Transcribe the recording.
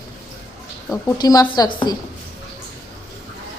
তো পুঁটি মাছ রাখছি।